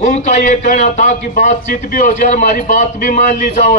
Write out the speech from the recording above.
उनका ये कहना था कि बातचीत भी हो जाए और हमारी बात भी मान ली जाओ।